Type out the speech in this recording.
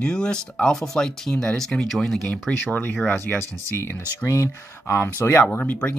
Newest Alpha Flight team that is going to be joining the game pretty shortly here, as you guys can see in the screen. So yeah, we're going to be breaking